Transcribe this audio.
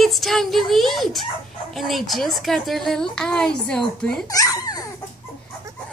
It's time to eat. And they just got their little eyes open.